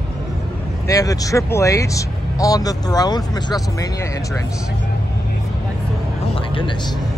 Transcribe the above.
They have the Triple H on the throne from his WrestleMania entrance. Oh my goodness.